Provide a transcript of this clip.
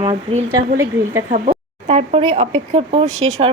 আমার গ্রিলটা হলে গ্রিলটা খাবো। তারপরে অপেক্ষার পর শেষ হওয়ার।